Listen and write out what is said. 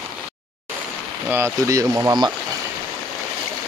Ha, tu dio rumoh mamak.